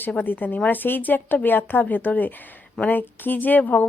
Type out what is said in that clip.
সেবা দিতে নেই। মানে সেই যে একটা ব্যথা ভেতরে, মানে কি যে ভগবান।